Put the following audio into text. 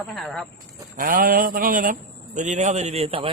ไม่หายครับ เอาแล้วต้องเงินนะดีๆนะครับดีๆจับไว้